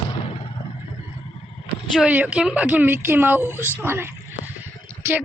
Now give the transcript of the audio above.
જોઈ લ્યો, કેમ બાકી મિકી માઉસ મને.